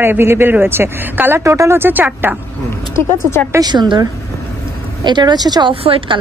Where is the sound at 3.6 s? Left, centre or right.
Right.